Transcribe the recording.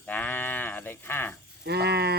จ้าเลยค่ะ อ่า